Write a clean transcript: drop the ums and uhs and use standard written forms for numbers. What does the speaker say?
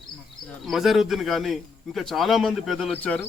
మజారుద్దీన్ కానీ, ఇంకా చాలామంది పెద్దలు వచ్చారు.